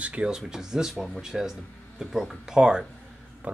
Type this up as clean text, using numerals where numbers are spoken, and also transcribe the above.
Scales, which is this one, which has the broken part. But